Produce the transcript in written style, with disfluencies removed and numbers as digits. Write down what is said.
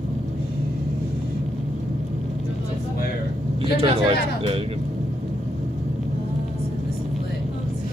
It's a flare. You can turn the lights. Yeah, you can. This is lit.